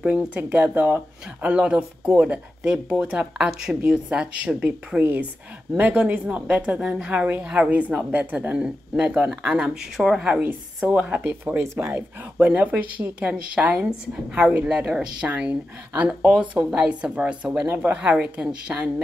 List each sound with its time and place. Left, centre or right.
0.0 s speech: centre
11.6 s speech: right; by 18.9 s centre